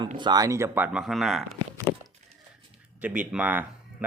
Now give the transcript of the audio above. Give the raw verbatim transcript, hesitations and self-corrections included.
ซ้ายนี่จะปัดมาข้างหน้า จะบิดมา